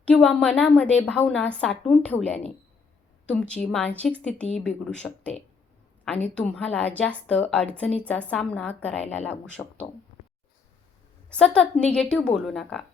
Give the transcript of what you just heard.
किंवा मनामध्ये भावना साठवून ठेवल्याने तुमची मानसिक स्थिती बिघडू शकते आणि तुम्हाला जास्त अडचणीचा सामना करायला लागू शकतो. सतत निगेटिव्ह बोलू नका.